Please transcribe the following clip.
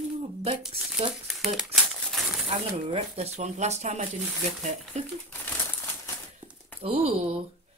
Books, books, books. I'm going to rip this one. Last time I didn't rip it. Ooh.